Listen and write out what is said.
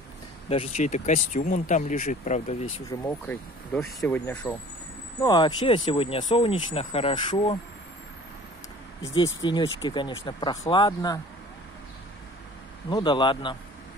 Даже чей-то костюм он там лежит, правда, весь уже мокрый. Дождь сегодня шел. Ну, а вообще сегодня солнечно, хорошо. Здесь в тенечке, конечно, прохладно. Ну да ладно.